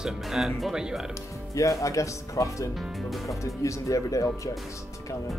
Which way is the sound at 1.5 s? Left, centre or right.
Left.